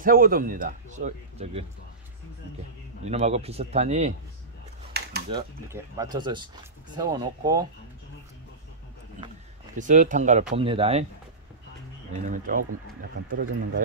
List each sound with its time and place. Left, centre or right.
0.0 s a man's voice: right
3.1 s a man's voice: right
4.9 s a sound: right
5.3 s speech: centre
9.8 s a man's voice: right
12.1 s a man's voice: right